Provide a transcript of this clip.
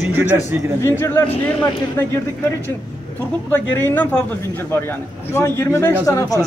Zincirler sizi ilgilendiriyor. Zincirler şehir merkezine girdikleri için Turgutlu'da gereğinden fazla zincir var yani. Şu an 25 tane falan.